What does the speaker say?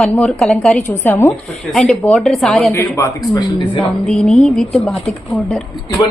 One more Kalamkari చూసాము. And border sorry అంత Batik special design. Bandhani with batik border. ఇవన్నీ.